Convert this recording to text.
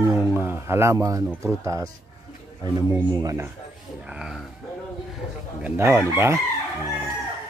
Yung halaman o prutas ay namumunga na. Yan. Ang ganda, di ba?